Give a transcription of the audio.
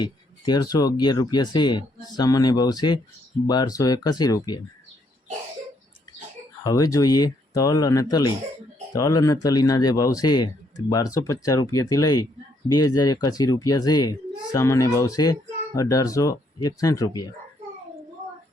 1311 રૂપિયા છે. સામાન્ય ભાવ છે 1281 રૂપિયા. હવે જોઈએ તલ અને તલી. તલ અને તલીના જે ભાવ છે તે 1250 રૂપિયાથી લઈ 2081 રૂપિયા છે. સામાન્ય ભાવ છે 1861 રૂપિયા.